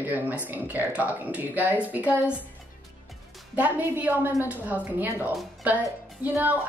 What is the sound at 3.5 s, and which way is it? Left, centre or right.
Speech, right.